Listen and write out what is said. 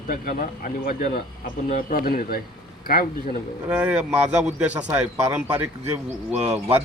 कला आणि वाद्यांना आपण प्राधान्य देत आहे, काय उद्देशाने? तर माझा उद्देश असा आहे, पारंपरिक जे वाद्य.